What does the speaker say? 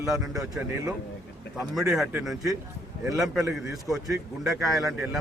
జిల్లా నుండి వచ్చే నీళ్లు తమ్మిడిహట్టి నుంచి ఎల్లంపల్లికి తీసుకొచ్చి గుండెకాయ లాంటి.